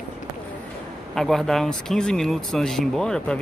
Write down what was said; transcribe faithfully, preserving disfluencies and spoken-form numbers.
Aguardar uns quinze minutos antes de ir embora para ver.